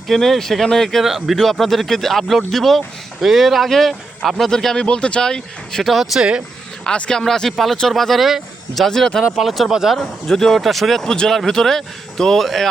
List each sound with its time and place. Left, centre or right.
0.1 s speech: centre
1.0 s speech: centre
1.4 s speech: centre
5.8 s speech: centre
6.1 s speech: centre
6.8 s speech: centre
8.9 s speech: centre
9.4 s speech: centre
10.0 s speech: centre